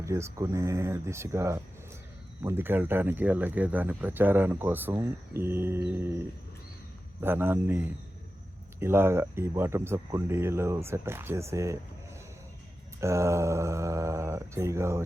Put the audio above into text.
చేసుకునే దిశగా ముందుకెళ్ళటానికి, అలాగే దాని ప్రచారాని కోసం ఈ ధనాన్ని ఇలా ఈ బాటమ్స్ అప్ కుండీలు సెటప్ చేసే చేయగా.